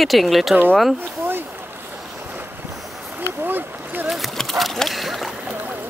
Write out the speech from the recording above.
Eating, little one. Here, boy. Here, boy. Get it.